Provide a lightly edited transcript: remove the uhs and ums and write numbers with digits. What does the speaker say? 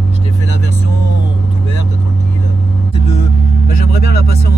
Je t'ai fait la version route ouverte, tranquille. J'aimerais bien la passer en